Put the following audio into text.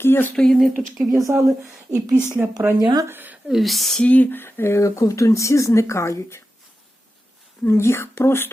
Я з тої ниточки в'язала, і після прання всі ковтунці зникають. Їх просто.